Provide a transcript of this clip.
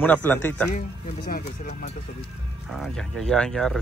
Una plantita. Sí, ya empiezan a crecer las matas solitas. Ah, ya.